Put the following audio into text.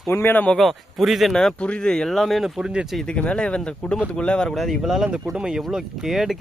உண்மையான முகம் புரியுதுன்னா புரியுது, எல்லாமே எனக்கு புரிஞ்சிருச்சு. இதுக்கு மேலே இந்த குடும்பத்துக்குள்ளே வரக்கூடாது, இவளால் அந்த குடும்பம் எவ்வளோ கேடு.